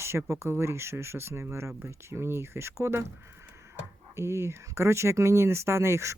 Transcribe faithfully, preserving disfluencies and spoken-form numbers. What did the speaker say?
Ще поки вирішую, що з ними робити. Мені їх і шкода. І, коротше, як мені не стане їх.